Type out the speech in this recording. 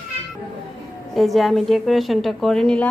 এই যে আমি ডেকোরেশনটা করে নিলাম।